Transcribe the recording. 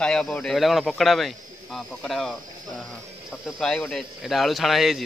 Fry ହବ ଗୋଟେ। ଏଇଟା କ'ଣ ପକୋଡ଼ା ପାଇଁ? ହଁ, ପକୋଡ଼ା, ଛତୁ ଫ୍ରାଏ ଗୋଟେ। ଏଇଟା ଆଳୁ ଛାଣା ହେଇଯାଇଛି।